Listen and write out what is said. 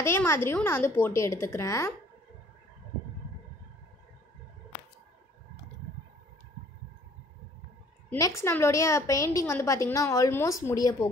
அதே மாதிரியும் நான் வந்து போட்டு எடுத்துக்கிறேன். நெக்ஸ்ட் நம்மளுடைய பெயிண்டிங் வந்து பார்த்திங்கன்னா ஆல்மோஸ்ட் முடிய போகுது.